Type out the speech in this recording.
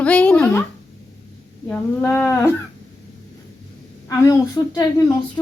না মা। ইয়াল্লা, আমি ওষুধটা একদিন নষ্ট।